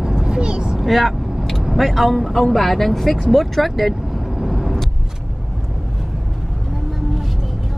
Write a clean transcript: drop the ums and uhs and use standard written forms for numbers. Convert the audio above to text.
Fish. Yeah. Mấy ông bà đang fix boat truck để.